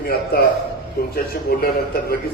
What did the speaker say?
मी आता तुमच्याशी बोलल्यानंतर लगेच.